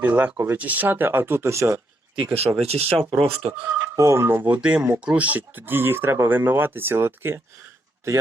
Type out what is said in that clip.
Легко вичищати, а тут ось тільки що вичищав, просто повно води, мокрущить, тоді їх треба вимивати, ці лотки. То я